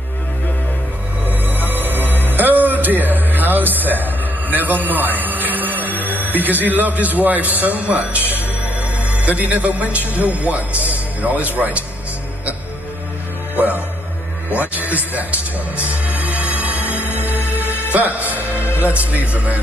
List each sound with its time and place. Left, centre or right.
1.2 s music: right
3.2 s a sound: right
6.0 s a man's voice: right
13.6 s music: right
14.5 s a man's voice: right
15.7 s music: right
19.1 s a man's voice: right